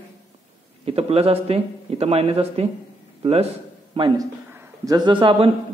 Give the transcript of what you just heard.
इथं प्लस असते, इथं मायनस असते, प्लस मायनस. जसजसं आपण